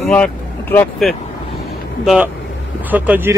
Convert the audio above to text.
ټرک دی، دا ښه قجیرې.